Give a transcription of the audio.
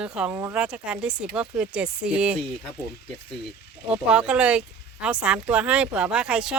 ของรัชกาลที่10ก็คือ74 74ครับผม74 โอปอก็เลยเอาสามตัวให้เผื่อว่าใครช